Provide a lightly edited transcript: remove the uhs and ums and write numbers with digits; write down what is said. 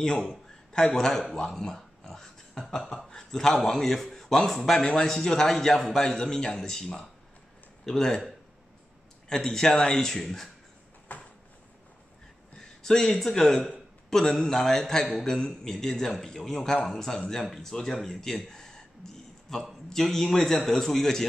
有泰国他有王嘛，啊，是他王爷王腐败没关系，就他一家腐败，人民养得起嘛，对不对？那底下那一群，所以这个不能拿来泰国跟缅甸这样比哦，因为我看网络上有人这样比，说这样缅甸就因为这样得出一个结。